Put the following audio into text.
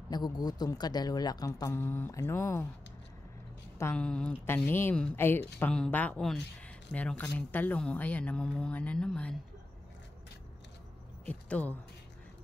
Nagugutom ka dahil wala kang pang ano, pang tanim, ay pang baon. Meron kaming talong, oh, ayan, namumunga na naman. Ito.